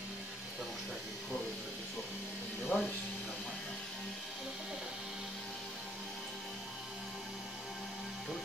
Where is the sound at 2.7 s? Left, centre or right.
Left.